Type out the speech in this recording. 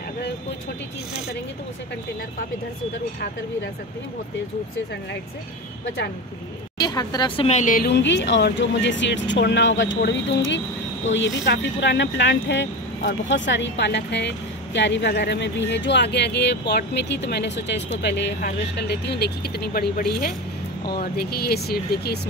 अगर कोई छोटी चीज़ में करेंगे तो उसे कंटेनर को आप इधर से उधर उठाकर भी रख सकते हैं, बहुत तेज़ धूप से, सनलाइट से बचाने के लिए। ये हर तरफ से मैं ले लूँगी और जो मुझे सीड्स छोड़ना होगा छोड़ भी दूँगी। तो ये भी काफ़ी पुराना प्लांट है और बहुत सारी पालक है, क्यारी वगैरह में भी है। जो आगे आगे पॉट में थी तो मैंने सोचा इसको पहले हार्वेस्ट कर लेती हूँ। देखिए कितनी बड़ी बड़ी है और देखिए ये सीड, देखिए इसमें।